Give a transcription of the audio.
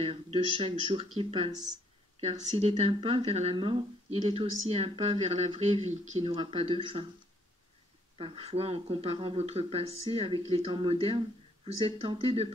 De chaque jour qui passe, car s'il est un pas vers la mort, il est aussi un pas vers la vraie vie qui n'aura pas de fin. Parfois, en comparant votre passé avec les temps modernes, vous êtes tenté de